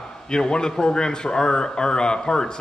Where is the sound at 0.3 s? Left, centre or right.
Centre.